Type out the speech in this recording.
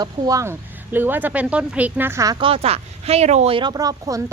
พวง หรือว่าจะเป็นต้นพริกนะคะ ก็จะให้โรยรอบๆโคน